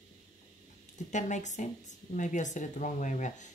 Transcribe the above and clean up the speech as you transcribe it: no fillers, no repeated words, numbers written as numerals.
Did that make sense? Maybe I said it the wrong way around.